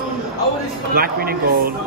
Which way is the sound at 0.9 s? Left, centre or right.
Right.